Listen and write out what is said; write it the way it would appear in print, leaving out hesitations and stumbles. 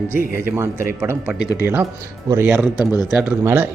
எஜமான் திரைப்படம் பட்டி தொட்டியெல்லாம் ஒரு 250 தேட்டருக்கு மேலே.